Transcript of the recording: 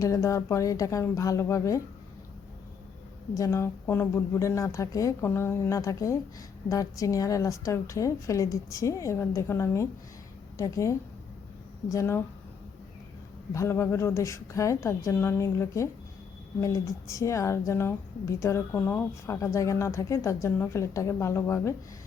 ঢেলে দেওয়ার পরে এটাকে আমি ভালোভাবে যেন কোনো বুটবুটে না থাকে, কোনো না থাকে, দারচিনি আর এলাচটা উঠে ফেলে দিচ্ছি। এবার দেখুন আমি এটাকে যেন ভালোভাবে রোদে শুকায় তার জন্য আমি এগুলোকে মেলে দিচ্ছি। আর যেন ভিতরে কোনো ফাঁকা জায়গা না থাকে তার জন্য প্লেটটাকে ভালোভাবে।